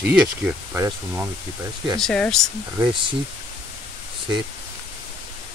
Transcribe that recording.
Acho que parece o nome aqui, parece que é. Gerson. Reci. C.